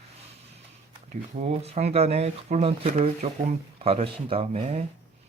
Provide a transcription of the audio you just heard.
그리고 상단에 coolant를 조금 바르신 다음에.